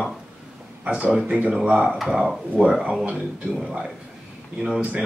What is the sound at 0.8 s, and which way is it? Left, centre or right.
Speech, right.